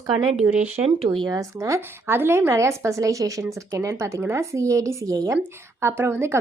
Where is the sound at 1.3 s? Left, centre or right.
Right.